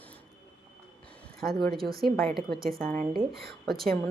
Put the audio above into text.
అది కూడా చూసి బయటకు వచ్చేసానండి. వచ్చే ముందు.